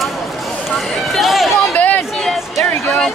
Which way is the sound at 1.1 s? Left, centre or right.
Centre.